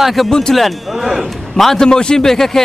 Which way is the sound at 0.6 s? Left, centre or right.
Centre.